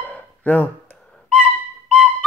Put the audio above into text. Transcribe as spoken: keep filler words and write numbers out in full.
No.